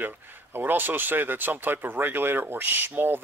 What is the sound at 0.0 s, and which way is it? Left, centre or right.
Speech, right.